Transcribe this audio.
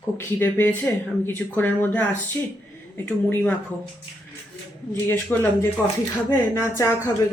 খুব খিদে পেয়েছে, আমি কিছুক্ষণের মধ্যে আসছি, একটু মুড়ি মাখো। জিজ্ঞেস করলাম যে কফি খাবে না চা খাবে।